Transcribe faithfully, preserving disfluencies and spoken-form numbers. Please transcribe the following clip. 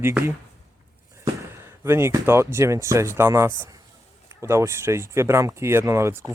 Ligi. Wynik to dziewięć sześć dla nas. Udało się strzelić dwie bramki, jedną nawet z główki.